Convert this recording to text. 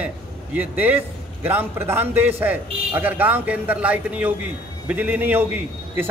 ये देश ग्राम प्रधान देश है। अगर गांव के अंदर लाइट नहीं होगी, बिजली नहीं होगी, किसान।